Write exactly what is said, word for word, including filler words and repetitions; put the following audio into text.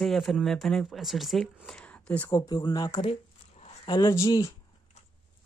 या फिर mefenamic acid से, तो इसका उपयोग ना करें। एलर्जी।